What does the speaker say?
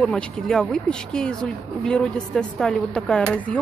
Формочки для выпечки из углеродистой стали. Вот такая разъем.